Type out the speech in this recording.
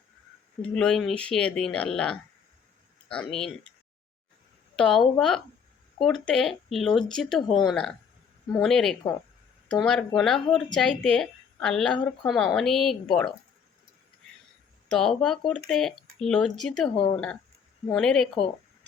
ধুলোয় মিশিয়ে দিন আল্লাহ, আমিন। তওবা করতে লজ্জিত হও না, মনে রেখো তোমার গোনাহর চাইতে আল্লাহর ক্ষমা অনেক বড়। তওবা করতে লজ্জিত হও না, মনে রেখো।